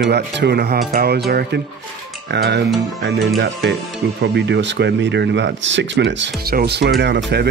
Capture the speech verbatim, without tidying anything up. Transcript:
About two and a half hours, I reckon. Um, and then that bit, we'll probably do a square meter in about six minutes. So we'll slow down a fair bit.